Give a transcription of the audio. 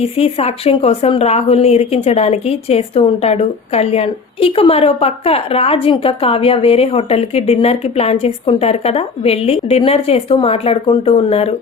తీసి సాక్ష్యం కోసం రాహుల్ని ఇరికించడానికి చేస్తూ ఉంటాడు కళ్యాణ్. ఇక మరో పక్క రాజ్ ఇంకా కావ్య వేరే హోటల్ కి డిన్నర్ కి ప్లాన్ చేసుకుంటారు కదా, వెళ్ళి డిన్నర్ చేస్తూ మాట్లాడుకుంటూ ఉన్నారు.